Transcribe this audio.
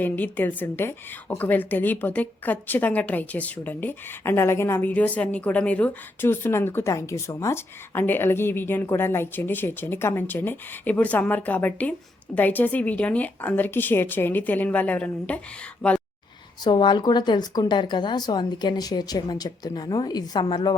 చేయండి తెలుసుంటే. ఒకవేళ తెలియకపోతే ఖచ్చితంగా ట్రై చేసి చూడండి. అండ్ అలాగే నా వీడియోస్ అన్నీ కూడా మీరు చూస్తున్నందుకు thank you so much. And అలాగే ఈ వీడియోని కూడా లైక్ చేయండి, షేర్ చేయండి, కమెంట్ చేయండి. ఇప్పుడు సమ్మర్ కాబట్టి దయచేసి ఈ వీడియోని అందరికీ షేర్ చేయండి. తెలియని వాళ్ళు ఎవరైనా ఉంటే వాళ్ళు కూడా తెలుసుకుంటారు కదా. సో అందుకనే షేర్ చేయమని చెప్తున్నాను. ఇది సమ్మర్లో.